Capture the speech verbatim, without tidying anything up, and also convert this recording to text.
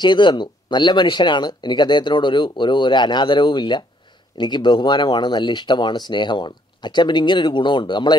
ചെയ്തു തന്നു. നല്ല മനുഷ്യനാണ്. എനിക്ക് അദ്ദേഹത്തിനോടൊരു ഒരു ഒരു അനാദരവുമില്ല. എനിക്ക് ബഹുമാനമാണ്, നല്ല ഇഷ്ടമാണ്, സ്നേഹമാണ്. അച്ഛൻ പിന്നെ ഇങ്ങനൊരു ഗുണമുണ്ട്, നമ്മളെ.